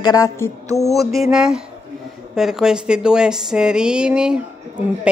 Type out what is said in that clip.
Gratitudine per questi due esserini.